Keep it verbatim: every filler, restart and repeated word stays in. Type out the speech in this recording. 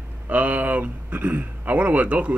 Um, I wonder what Goku